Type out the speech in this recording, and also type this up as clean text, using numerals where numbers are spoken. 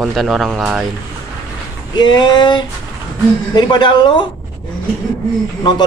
Konten orang lain. Ye, daripada lo nonton.